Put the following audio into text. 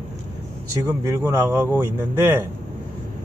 지금 밀고 나가고 있는데.